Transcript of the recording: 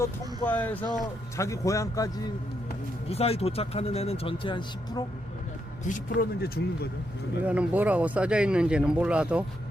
통과해서 자기 고향까지 무사히 도착하는 애는 전체 한 10%? 90%는 이제 죽는 거죠. 이거는 뭐라고 써져 있는지는 몰라도.